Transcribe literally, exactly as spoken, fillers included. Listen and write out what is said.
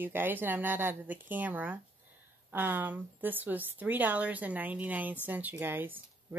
You guys, and I'm not out of the camera. Um, this was three dollars and ninety-nine cents, you guys.